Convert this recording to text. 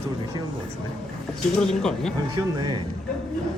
좀 휘은 것 같은데? 찌그러진 거 아니야? 아니, 휘었네.